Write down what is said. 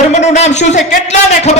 ધર્મનું નામ શું છે? કેટલાને ખબર?